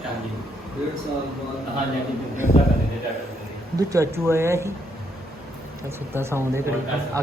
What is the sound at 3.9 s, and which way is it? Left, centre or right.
Speech, centre.